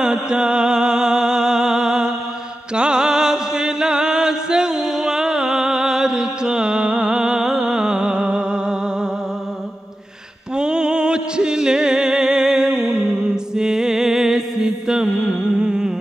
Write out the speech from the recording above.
था काफिला ज़व्वार का, पूछ ले उनसे सितम।